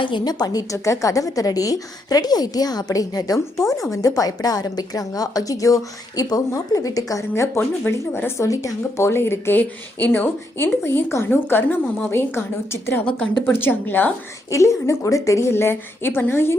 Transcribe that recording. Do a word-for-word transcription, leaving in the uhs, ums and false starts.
என்ன பண்ணிட்டு இருக்க, கதவை திறடி, ரெடி ஆயிட்டியா அப்படின்னதும் போனா வந்து பயப்பட ஆரம்பிக்கிறாங்க. ஐயோ, இப்போ மாப்பிள்ளை வீட்டுக்காரங்க பொண்ணு வெளியில வர சொல்லிட்டாங்க போல இருக்கே, இன்னும் இந்துவையும் காணும், கருணா மாமாவையும் காணும், சித்ராவை கண்டுபிடிச்சாங்களா இல்லையான்னு கூட தெரியல, இப்போ நான் என்ன